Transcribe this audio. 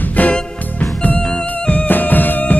(no speech)